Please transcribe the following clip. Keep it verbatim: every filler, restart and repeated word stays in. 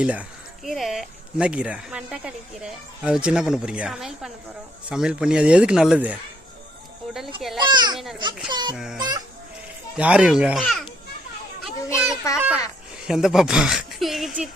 இல்லை. கீரை. என்ன கீரை? மணத்தக்காளி கீரை. அதை வச்சு என்ன பண்ண போறீங்க? சமையல் பண்ண போறோம். சமையல் பண்ணி அது எதுக்கு நல்லது? உடலுக்கு எல்லாத்துக்குமே நல்லது. ஆ. யார் இவங்க? இவங்க எங்க பாப்பா. எந்த பாப்பா? எங்க சித்தி.